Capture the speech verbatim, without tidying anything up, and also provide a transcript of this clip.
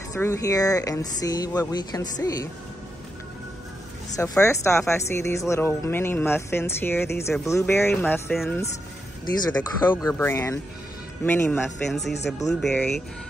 Through here and see what we can see. So first off, I see these little mini muffins here. These are blueberry muffins. These are the Kroger brand mini muffins. These are blueberry.